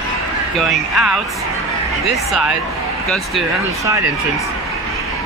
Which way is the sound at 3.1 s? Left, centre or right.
Centre.